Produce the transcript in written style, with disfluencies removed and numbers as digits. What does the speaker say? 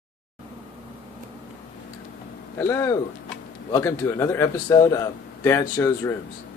Hello! Welcome to another episode of Dad Shows Rooms.